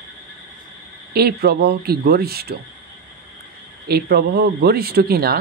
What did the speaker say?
এই প্রবাহ কি গরিষ্ঠ, এই প্রবাহ গরিষ্ঠ কিনা।